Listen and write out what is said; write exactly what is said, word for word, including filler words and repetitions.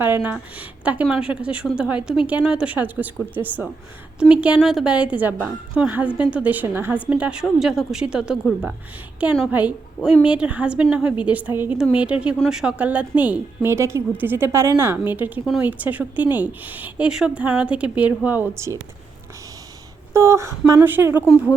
পারে না, তাকে মানুষের কাছে শুনতে হয়, তুমি কেন এত সাজগোজ করতেছো, তুমি কেন এত বেড়াইতে যাবা, তোমার হাজব্যান্ড তো দেশে না, হাজব্যান্ড আসুক যত খুশি তত ঘুরবা। কেন ভাই, ওই মেয়েটার হাজব্যান্ড না হয় বিদেশ থাকে, কিন্তু মেয়েটার কি কোনো শখ আহ্লাদ নেই? মেয়েটা কি ঘুরতে যেতে পারে না? মেয়েটার কি কোনো ইচ্ছা শক্তি নেই? এইসব ধারণা থেকে বের হওয়া উচিত। তো মানুষের এরকম ভুল।